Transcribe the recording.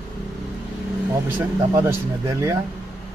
Όπισθεν, τα πάντα στην εντέλεια.